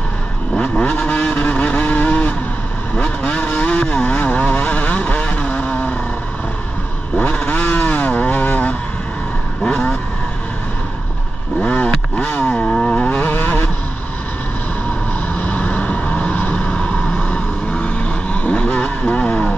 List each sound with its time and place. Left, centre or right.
0.6 s vehicle: left
3.0 s vehicle: left
7.2 s vehicle: left
11.6 s vehicle: left
12.6 s vehicle: centre
13.1 s vehicle: left
15.3 s vehicle: left
16.5 s vehicle: left